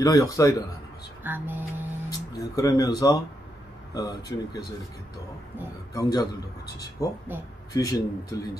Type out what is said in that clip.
이런 역사 일어나는 거죠. 아멘. 예, 그러면서 주님께서 이렇게 또 병자들도 고치시고 귀신 들린